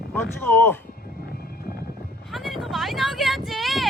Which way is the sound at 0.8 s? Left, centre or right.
Left.